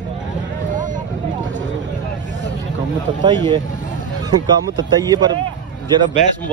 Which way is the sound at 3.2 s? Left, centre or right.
Centre.